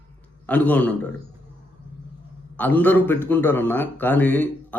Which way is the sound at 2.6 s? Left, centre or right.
Centre.